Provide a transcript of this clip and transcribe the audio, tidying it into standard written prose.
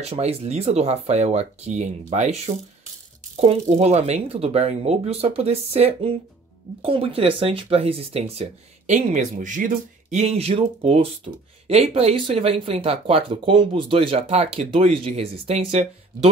Mais lisa do Rafael aqui embaixo, com o rolamento do Bearing Mobius, para poder ser um combo interessante para resistência em mesmo giro e em giro oposto. E aí, para isso, ele vai enfrentar 4 combos, 2 de ataque, 2 de resistência,